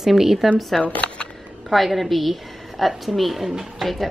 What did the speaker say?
Seem to eat them, so probably gonna be up to me and Jacob.